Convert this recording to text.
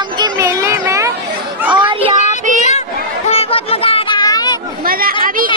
के मेले में और यहाँ पे हमें बहुत मजा आ रहा है। मजा अभी।